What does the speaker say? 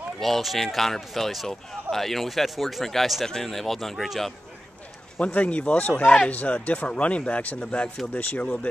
Walsh and Connor Buffelli. So, we've had 4 different guys step in, and they've all done a great job. One thing you've also had is different running backs in the backfield this year a little bit.